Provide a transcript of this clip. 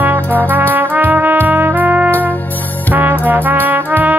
(no speech)